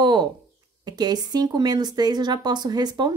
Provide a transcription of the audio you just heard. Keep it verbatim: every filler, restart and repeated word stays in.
Que é cinco menos três, eu já posso responder.